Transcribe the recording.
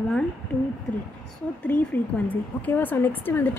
1 2 3. So 3 frequency. ஓகேவா? So next வந்துட்டு.